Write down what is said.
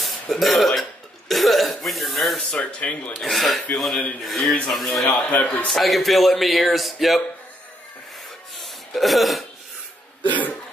No, like, when your nerves start tingling, you start feeling it in your ears on really hot peppers. I can feel it in my ears, yep.